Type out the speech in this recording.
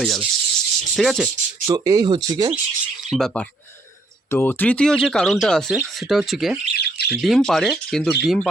হয়ে যাবে, ঠিক আছে? তো এই হচ্ছে গিয়ে ব্যাপার। তো তৃতীয় যে কারণটা আছে সেটা হচ্ছে গিয়ে ডিম পাড়ে, কিন্তু ডিম।